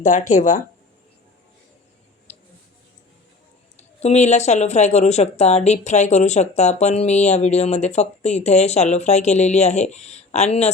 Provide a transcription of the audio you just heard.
ठेवा. तुम्ही हिला शॅलो फ्राय करू शकता, डीप फ्राय करू शकता, पण मी या व्हिडिओमध्ये फक्त इथे शॅलो फ्राय केलेली आहे आणि.